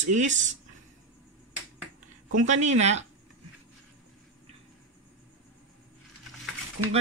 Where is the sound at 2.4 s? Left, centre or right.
Right.